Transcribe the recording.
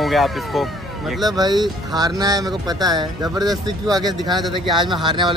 हो गया आप इसको। मतलब भाई हारना है मेरे को पता है, जबरदस्ती क्यों आगे दिखाना चाहता है कि आज मैं हारने वाला।